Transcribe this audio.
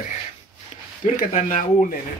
Tyrkätään nämä uuniin nyt.